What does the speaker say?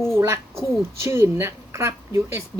คู่รักคู่ชื่นนะครับ USB.